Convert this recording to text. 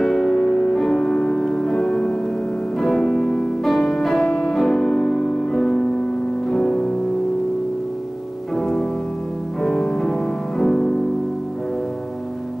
(no speech)